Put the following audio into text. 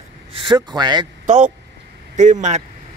Sức khỏe tốt, tim mạch.